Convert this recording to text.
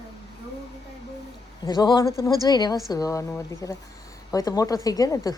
રોવાનું તો ન જોઈએ ને, એમાં શું રોવાનું મારા દીકરા? હવે તો મોટો થઈ ગયો ને તું.